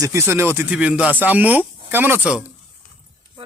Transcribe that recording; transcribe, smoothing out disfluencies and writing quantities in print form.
যে পিছনে অতিথিবৃন্দ আছে। আম্মু কেমন আছো?